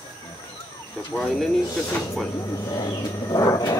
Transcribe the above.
De pwe inenen kesempwal.